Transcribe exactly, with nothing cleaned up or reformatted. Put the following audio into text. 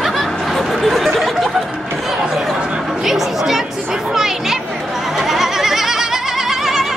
Lucy's jugs will be flying everywhere.